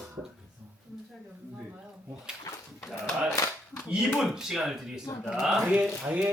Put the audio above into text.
자, 2분 시간을 드리겠습니다. 아예.